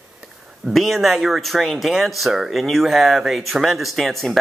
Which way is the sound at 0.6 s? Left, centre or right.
Centre.